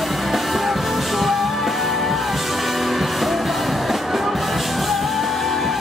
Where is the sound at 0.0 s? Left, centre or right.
Centre.